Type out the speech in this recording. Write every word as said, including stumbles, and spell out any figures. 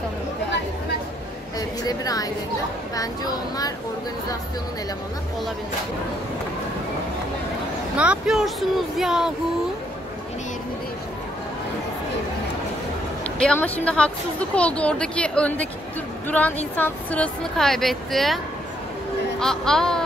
E, birebir aynıydı. Bence onlar organizasyonun elemanı olabilir. Ne yapıyorsunuz yahu? Yine yerini değiştirdi. E ama şimdi haksızlık oldu. Oradaki öndeki duran insan sırasını kaybetti. Evet. Aa.